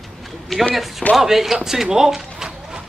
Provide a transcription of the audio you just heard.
You gotta get to 12, yeah, you got two more.